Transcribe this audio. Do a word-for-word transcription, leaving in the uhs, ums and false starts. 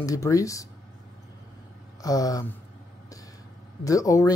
Debris. Um, the O-ring.